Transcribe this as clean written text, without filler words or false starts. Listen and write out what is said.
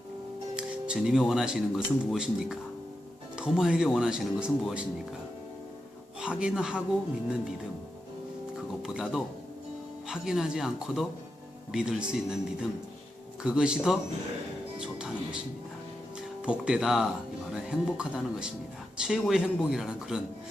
주님이 원하시는 것은 무엇입니까? 도마에게 원하시는 것은 무엇입니까? 확인하고 믿는 믿음, 그것보다도 확인하지 않고도 믿을 수 있는 믿음, 그것이 더 좋다는 것입니다. 복되다, 이 말은 행복하다는 것입니다. 최고의 행복이라는 그런